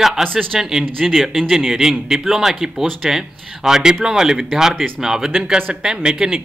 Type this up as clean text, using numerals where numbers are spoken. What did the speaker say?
Assistant engineering diploma की post है, diploma वाले विद्यार्थी इसमें आवेदन कर सकते हैं। मैकेनिक।